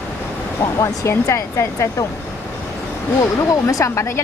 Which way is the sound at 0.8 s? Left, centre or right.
Left.